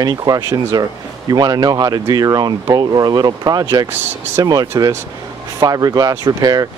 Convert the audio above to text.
Any questions, or you want to know how to do your own boat or little projects similar to this fiberglass repair,